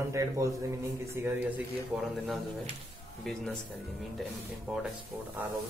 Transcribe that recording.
ٹریڈ پالیسی دا میننگ کی سیگا وی اسیں کی فارن دے نال جو ہے بزنس کریے، مین امپورٹ ایکسپورٹ آل۔